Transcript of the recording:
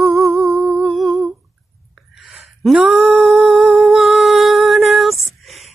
No one else.